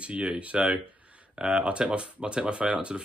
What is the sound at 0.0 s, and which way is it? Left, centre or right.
Speech, right.